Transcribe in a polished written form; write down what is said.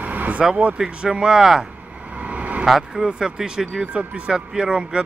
Завод Икжема открылся в 1951 году.